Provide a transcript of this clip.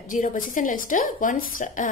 0 பொசிஷனில் வச்சுட்டு ஒன்ஸ்.